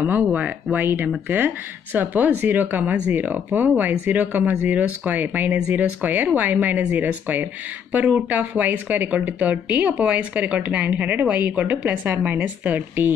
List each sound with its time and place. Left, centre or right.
0.0 s a woman's voice: right